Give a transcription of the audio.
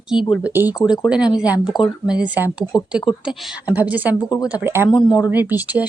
কী বলবো, এই করে করে না আমি শ্যাম্পু করতে করতে আমি ভাবি যে শ্যাম্পু করবো, তারপরে এমন মরণের বৃষ্টি আসে।